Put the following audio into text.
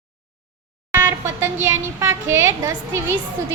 પતંગિયાની પાંખે 10થી 20 સુધી.